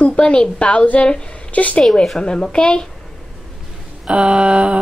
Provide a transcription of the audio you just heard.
Koopa named Bowser. Just stay away from him, okay?